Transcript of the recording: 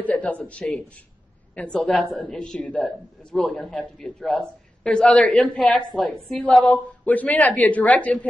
That doesn't change. And so that's an issue that is really going to have to be addressed. There's other impacts like sea level, which may not be a direct impact.